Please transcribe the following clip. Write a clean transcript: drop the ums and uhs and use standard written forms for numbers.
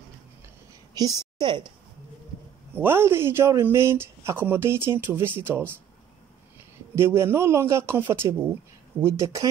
He said, while the Ijaw remained accommodating to visitors, they were no longer comfortable with the kind.